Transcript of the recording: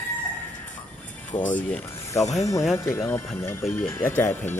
過去嘅。舊批我一隻係我朋友俾嘅，一隻係朋友。